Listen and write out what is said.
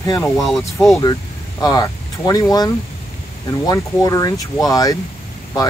Panel while it's folded are 21 1/4 inch wide by